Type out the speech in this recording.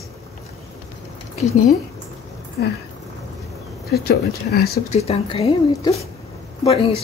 Gini. Cucuk je. Seperti tangkai begitu. Buat hingga.